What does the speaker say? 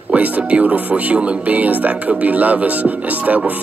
Waste of beautiful human beings that could be lovers. Instead we're